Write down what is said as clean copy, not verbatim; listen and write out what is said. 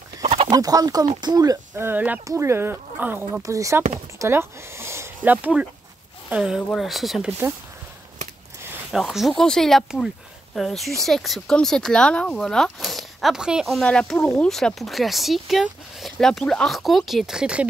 De prendre comme poule la poule, alors on va poser ça pour tout à l'heure. La poule, voilà, ça c'est un peu de pain. Alors je vous conseille la poule Sussex comme cette là, voilà. Après on a la poule rousse, la poule classique, la poule Arco qui est très très bien.